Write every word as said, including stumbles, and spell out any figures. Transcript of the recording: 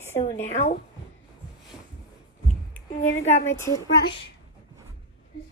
So now I'm gonna grab my toothbrush.